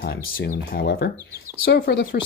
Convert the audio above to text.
Soon, however. So for the